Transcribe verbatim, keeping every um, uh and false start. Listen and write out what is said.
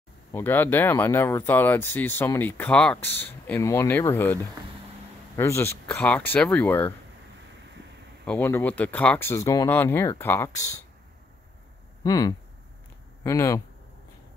Well, goddamn, I never thought I'd see so many cocks in one neighborhood. There's just cocks everywhere. I wonder what the cocks is going on here, cocks. Hmm. Who knew?